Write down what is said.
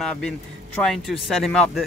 I've been trying to set him up.